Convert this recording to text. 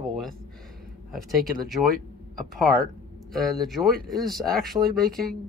With. I've taken the joint apart, and the joint is actually making